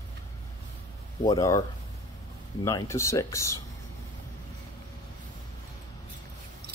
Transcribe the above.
What are 9 to 6.